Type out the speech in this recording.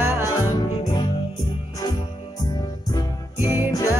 Ini indah.